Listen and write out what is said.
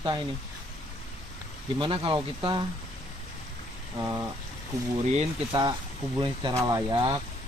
Kita ini gimana kalau kita kuburin secara layak.